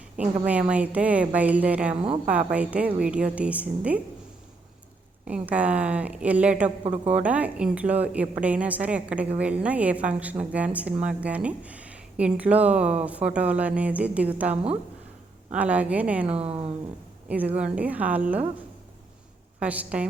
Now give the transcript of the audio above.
ఇంకా మేమైతే బయలుదేరాము. పాప అయితే వీడియో తీసింది. ఇంకా వెళ్ళేటప్పుడు కూడా ఇంట్లో ఎప్పుడైనా సరే ఎక్కడికి వెళ్ళినా ఏ ఫంక్షన్కి కానీ సినిమాకి కానీ ఇంట్లో ఫోటోలు అనేది దిగుతాము. అలాగే నేను ఇదిగోండి హాల్లో ఫస్ట్ టైం.